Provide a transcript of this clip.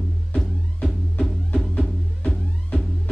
(no speech)